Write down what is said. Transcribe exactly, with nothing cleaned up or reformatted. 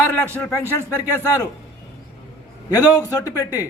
ఆరు లక్షల పెన్షన్స్ పెరికేశారు ఏదో ఒక సొట్టు పెట్టి.